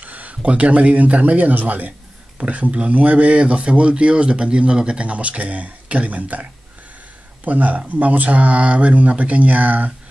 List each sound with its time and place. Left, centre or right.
0.0 s a man's voice: right
7.4 s speech: right